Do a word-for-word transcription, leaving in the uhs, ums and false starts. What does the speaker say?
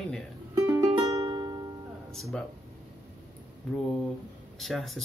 Minor. Uh, sebab Bro Syah.